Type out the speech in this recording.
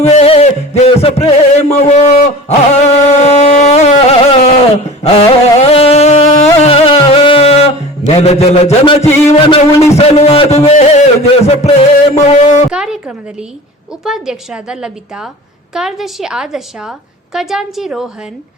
ದೇಶ ಪ್ರೇಮವೋ? ಆ ಆ, ನೆಲ ಜಲ ಜನ ಜೀವನ ಉಳಿಸಲು ಅದುವೇ ದೇಶ ಪ್ರೇಮವೋ? ಕಾರ್ಯಕ್ರಮದಲ್ಲಿ ಉಪಾಧ್ಯಕ್ಷರಾದ ಲಬಿತಾ, ಕಾರ್ಯದರ್ಶಿ ಆದರ್ಶ, ಖಜಾಂಚಿ ರೋಹನ್.